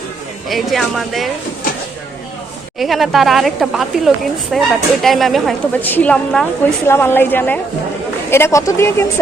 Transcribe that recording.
এই যে আমাদের এখানে তারা আরেকটা পাতিলও কিনছে, বাট ওই টাইমে আমি হয়তো বা ছিলাম না, কইছিলাম আল্লাহ জানে। এটা কত দিয়ে কিনছে?